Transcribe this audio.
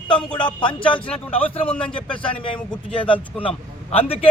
మొత్తం కూడా పంచాల్సినటువంటి అవసరం ఉందని చెప్పేసి అని మేము గుర్తు చేయదలుచుకున్నాం. అందుకే.